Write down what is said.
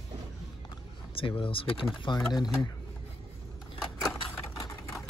Let's see what else we can find in here.